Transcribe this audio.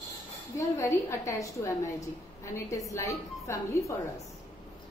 We are very attached to MIG and it is like family for us.